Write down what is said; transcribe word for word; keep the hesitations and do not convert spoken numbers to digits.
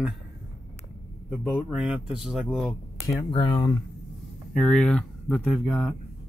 The boat ramp. This is like a little campground area that they've got.